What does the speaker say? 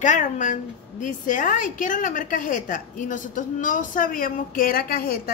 Carmen dice, ay, quiero lamer cajeta. Y nosotros no sabíamos que era cajeta.